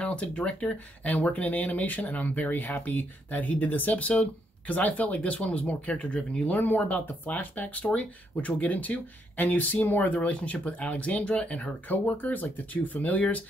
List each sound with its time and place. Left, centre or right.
0.0 s speech: left